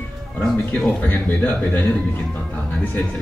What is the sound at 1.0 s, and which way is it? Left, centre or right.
Speech, left.